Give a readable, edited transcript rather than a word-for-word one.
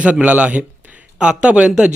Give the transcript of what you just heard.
मिळाला आहे. आतापर्यंत.